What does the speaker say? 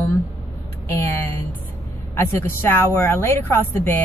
And I took a shower. I laid across the bed.